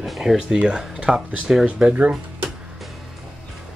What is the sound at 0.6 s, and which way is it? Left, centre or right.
Speech, right.